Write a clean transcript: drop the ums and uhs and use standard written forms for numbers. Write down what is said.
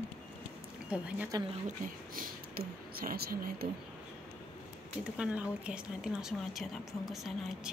Bawahnya kan laut nih. Tuh, saya sana itu kan laut guys. Nanti langsung aja tak buang ke sana aja.